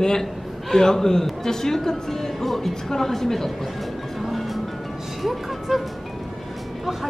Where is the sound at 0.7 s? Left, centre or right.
Centre.